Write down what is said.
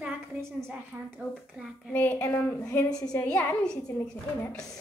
Kraker is en zij gaan het openkraken. Nee, en dan hinnen ze zo, ja, nu zit er niks meer in, hè.